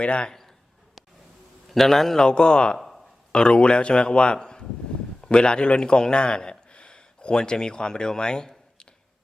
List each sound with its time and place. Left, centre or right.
0.0 s a man's voice: left
0.3 s a sound: centre
1.7 s a man's voice: centre
2.2 s a man's voice: left